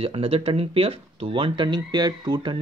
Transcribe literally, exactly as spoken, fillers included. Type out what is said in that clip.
Another turning pair, तो one turning pair, two turning.